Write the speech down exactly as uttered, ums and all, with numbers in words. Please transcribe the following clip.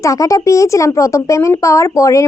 টাকাটা পেয়েছিলাম প্রথম পেমেন্ট পাওয়ার পরের।